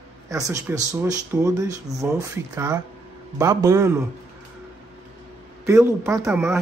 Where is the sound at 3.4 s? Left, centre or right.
Centre.